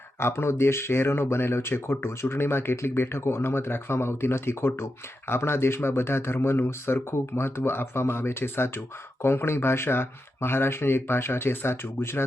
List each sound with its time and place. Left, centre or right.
0.2 s speech: left